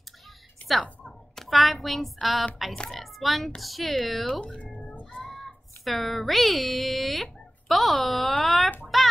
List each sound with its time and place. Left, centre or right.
0.6 s a sound: left
1.0 s speech: centre
4.3 s speech: centre
4.7 s music: left
5.2 s speech: centre
8.9 s child singing: centre